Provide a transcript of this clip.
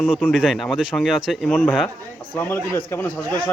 নতুন ডিজাইন। আমাদের সঙ্গে আছে ইমন ভাইয়া। আসসালামু আলাইকুম, কেমন আছেন? আশা করি।